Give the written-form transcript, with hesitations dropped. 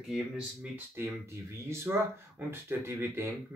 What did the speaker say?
Ergebnis mit dem Divisor und der Dividend.